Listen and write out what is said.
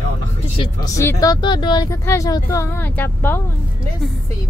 Chỉ tôi đua thì thay sao tôi mà chập bó. Nè xì.